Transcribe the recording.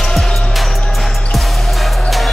(no speech)